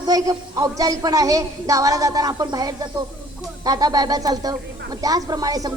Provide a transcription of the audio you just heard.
तो एक औपचारिक पण आहे. गावाला जाताना आपण बाहेर जातो, tata bye bye चालतं. मग त्याचप्रमाणे समजा.